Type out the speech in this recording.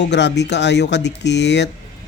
Grabe kaayo kadikit.